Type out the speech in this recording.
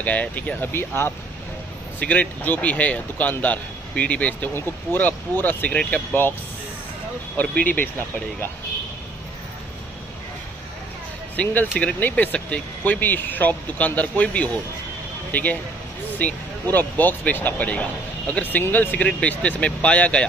गया है, ठीक है। अभी आप सिगरेट जो भी है दुकानदार बीड़ी बेचते हैं उनको पूरा पूरा सिगरेट का बॉक्स और बीड़ी बेचना पड़ेगा। सिंगल सिगरेट नहीं बेच सकते कोई भी शॉप दुकानदार कोई भी हो, ठीक है, पूरा बॉक्स बेचना पड़ेगा। अगर सिंगल सिगरेट बेचते समय पाया गया।